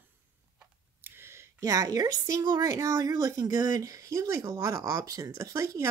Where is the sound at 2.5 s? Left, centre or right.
Right.